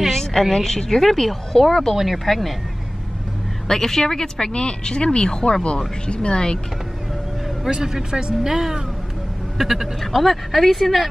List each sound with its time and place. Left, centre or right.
0.1 s a sound: centre
0.4 s speech: centre
0.7 s speech: centre
2.0 s speech: centre
3.6 s speech: centre
4.5 s speech: left
7.7 s speech: right
9.9 s speech: centre